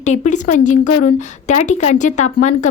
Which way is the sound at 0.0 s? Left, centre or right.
Left.